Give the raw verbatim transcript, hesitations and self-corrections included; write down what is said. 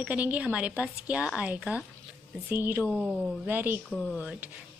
करेंगे, हमारे पास क्या आएगा? Zero. Very good.